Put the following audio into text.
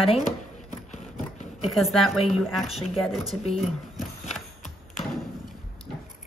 Because that way you actually get it to be.